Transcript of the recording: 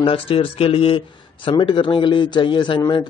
Next years के लिए submit करने के लिए चाहिए असाइनमेंट।